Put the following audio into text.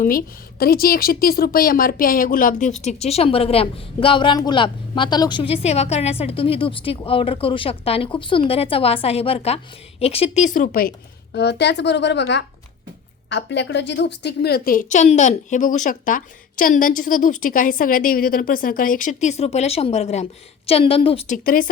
तुम्ही. तर हिची 130 रुपये MRP आहे गुलाब धूपस्टिकची, 100 ग्रॅम गावरान गुलाब. माता लक्ष्मीची सेवा करण्यासाठी तुम्ही धूपस्टिक ऑर्डर करू शकता आणि खूप सुंदर ह्याचा वास आहे बरं का. 130 रुपये. त्याचबरोबर बघा, आपल्याकडं जी धूपस्टिक मिळते चंदन, हे बघू शकता, चंदनची सुद्धा धूपस्टिक आहे. सगळ्या देवी देवतांना प्रसन्न करा. 130 रुपयाला 100 ग्रॅम चंदन धूपस्टिक. तर हे.